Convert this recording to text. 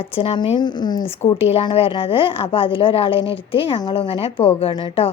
അച്ഛനമ്മയും സ്കൂട്ടിയിലാണ് വരുന്നത്. അപ്പോൾ അതിലൊരാളെ ഇരുത്തി ഞങ്ങളിങ്ങനെ പോകുകയാണ് കേട്ടോ.